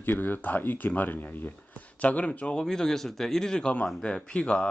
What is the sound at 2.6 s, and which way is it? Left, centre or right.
Speech, centre.